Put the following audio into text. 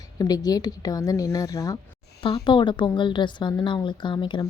இப்படி கேட்டுக்கிட்ட வந்து நின்னுடுறா. பாப்பாவோட பொங்கல் ட்ரெஸ் வந்து நான் உங்களுக்கு காமிக்கிறேன்.